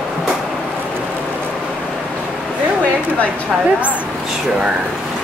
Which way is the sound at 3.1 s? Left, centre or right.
Left.